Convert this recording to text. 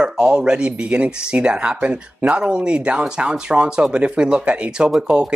Already beginning to see that happen, not only downtown Toronto, but if we look at Etobicoke,